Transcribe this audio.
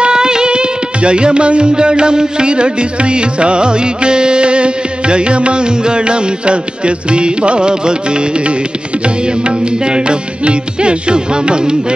ಸಾಯಿ. ಜಯಮಂಗಳಂ ಶಿರಡಿ ಶ್ರೀ ಸಾಯಿಗೆ, ಜಯಮಂಗಳಂ ಸತ್ಯ ಶ್ರೀ ಬಾಬಗೆ, ಜಯಮಂಗಳಂ ನಿತ್ಯ ಶುಭ ಮಂಗಳ.